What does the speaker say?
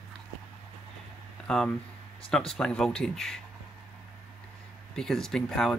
It's not displaying voltage because it's being powered